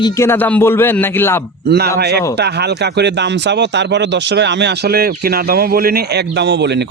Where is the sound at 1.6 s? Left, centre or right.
Right.